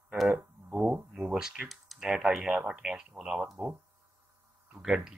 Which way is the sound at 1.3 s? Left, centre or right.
Centre.